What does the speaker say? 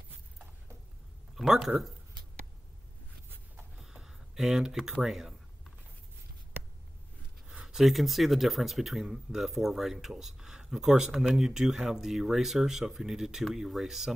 A marker, and a crayon. So you can see the difference between the four writing tools. And of course, and then you do have the eraser, so if you needed to erase something.